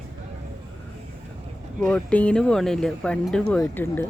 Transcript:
ബോട്ടിങ്ങിന് പോണില്ല, പണ്ട് പോയിട്ടുണ്ട്.